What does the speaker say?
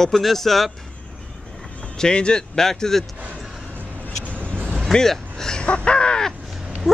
Open this up, change it back to the Mira.